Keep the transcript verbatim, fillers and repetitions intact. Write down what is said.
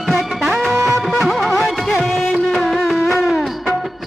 पहुँच गए ना।